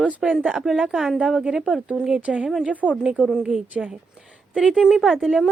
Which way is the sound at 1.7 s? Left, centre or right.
Right.